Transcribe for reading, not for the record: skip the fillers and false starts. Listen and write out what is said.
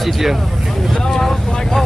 时阵。